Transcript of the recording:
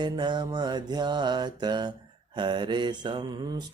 नम ध्यात हरे।